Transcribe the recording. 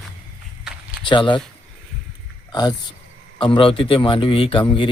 चालक. आज अमरावती ते मांडवी ही कामगिरी.